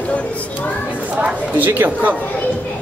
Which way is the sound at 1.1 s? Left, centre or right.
Right.